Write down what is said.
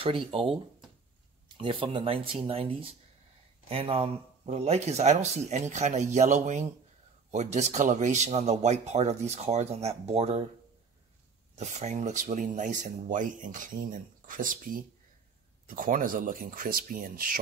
Pretty old. They're from the 1990s. And what I like is I don't see any kind of yellowing or discoloration on the white part of these cards on that border. The frame looks really nice and white and clean and crispy. The corners are looking crispy and sharp.